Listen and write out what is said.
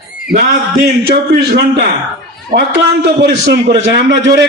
রাত দিন 24 ঘন্টা অক্লান্ত পরিশ্রম করেছেন। আমরা জোরে।